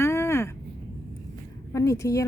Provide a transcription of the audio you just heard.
วันนี้ที่